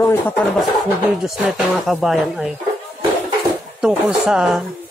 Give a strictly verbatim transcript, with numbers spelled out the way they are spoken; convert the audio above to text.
Ang ipapalabas kong videos na ito, mga kabayan, ay tungkol sa